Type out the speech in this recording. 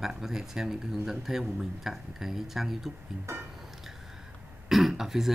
Bạn có thể xem những cái hướng dẫn thêm của mình tại cái trang YouTube mình. Ở phía dưới.